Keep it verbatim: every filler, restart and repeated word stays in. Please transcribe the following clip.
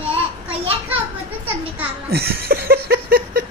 கொய்யாக்காய் போட்டு தந்துக்காங்க.